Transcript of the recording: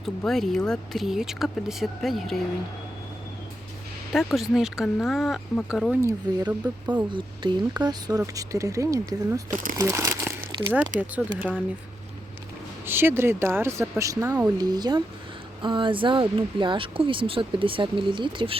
Баріла, трієчка 55 гривень. Також знижка на макаронні вироби павутинка 44 гривні 90 копійок за 500 грамів. Щедрий дар, запашна олія за одну пляшку 850 мл.